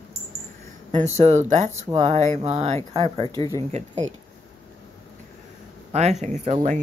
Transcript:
And so that's why my chiropractor didn't get paid. I think it's a